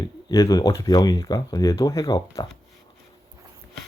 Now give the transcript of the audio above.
얘도 어차피 0이니까 얘도 해가 없다.